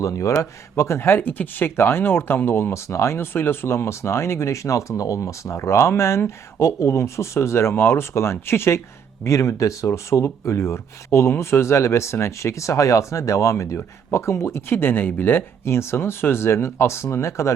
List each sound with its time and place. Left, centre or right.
0.0 s speech: left
0.8 s speech: left
2.7 s speech: left
9.2 s speech: left